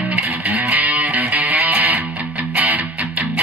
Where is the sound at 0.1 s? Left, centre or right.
Right.